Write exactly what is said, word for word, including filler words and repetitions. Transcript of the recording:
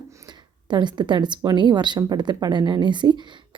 తడిస్తే తడిసిపోని, వర్షం పడితే పడని అనేసి.